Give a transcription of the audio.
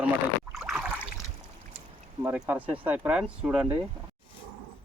అనమాట. మరి కరిసేస్తాయి ఫ్రెండ్స్, చూడండి.